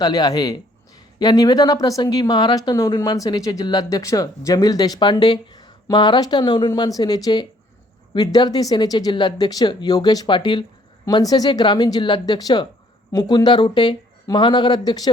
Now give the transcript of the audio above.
आले आहे. या निवेदनाप्रसंगी महाराष्ट्र नवनिर्माण सेनेचे जिल्हाध्यक्ष जमील देशपांडे, महाराष्ट्र नवनिर्माण सेनेचे विद्यार्थी सेनेचे जिल्हाध्यक्ष योगेश पाटील, मनसेचे ग्रामीण जिल्हाध्यक्ष मुकुंदा रोटे, महानगराध्यक्ष.